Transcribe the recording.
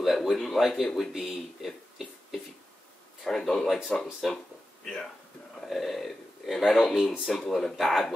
That wouldn't like it would be if you kind of don't like something simple. Yeah. And I don't mean simple in a bad